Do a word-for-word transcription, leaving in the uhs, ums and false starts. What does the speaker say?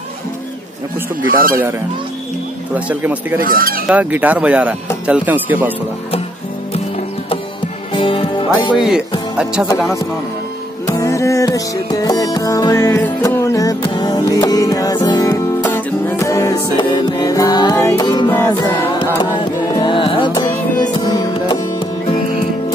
यहाँ कुछ लोग गिटार बजा रहे हैं, थोड़ा चल के मस्ती करें क्या? गिटार बजा रहा है, चलते हैं उसके पास थोड़ा। भाई कोई अच्छा सा गाना सुनाओ ना यार। मेरे रश्के कमर तूने पहली नजर, जब नजर से मिलाई मजा आ गया।